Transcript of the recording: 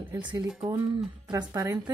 El silicón transparente.